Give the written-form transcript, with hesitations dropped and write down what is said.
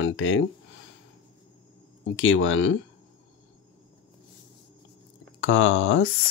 అంటే given cos.